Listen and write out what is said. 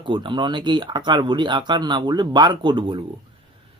Code. আমরা অনেকেই আকার বলি, আকার না বললে বারকোড বলবো।